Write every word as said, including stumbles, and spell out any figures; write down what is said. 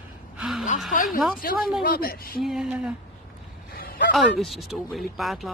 Last time was just Last time they wouldn't, rubbish. yeah. Oh, it was just all really bad last.